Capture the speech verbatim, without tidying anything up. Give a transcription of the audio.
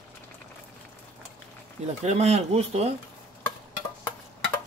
Y la crema es al gusto, ¿eh?